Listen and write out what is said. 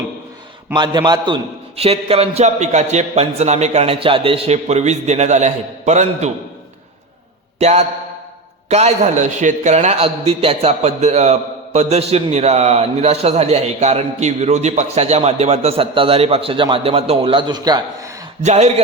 माध्यमातून शेतकऱ्यांच्या पिकाचे पंचनामे करण्याचे आदेश हे पूर्वीच देण्यात आले आहेत. परंतु त्यात काय झालं, शेतकऱ्यांना अगदी त्याचा पद्धतशीर निराशा झाली आहे. कारण की विरोधी पक्षाच्या माध्यमातून, सत्ताधारी पक्षाच्या माध्यमातून ओला दुष्काळ जाहीर.